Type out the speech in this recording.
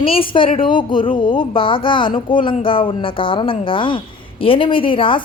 శనీశ్వరుడు గురువు బాగా అనుకూలంగా ఉన్న కారణంగా 8 రాశుల.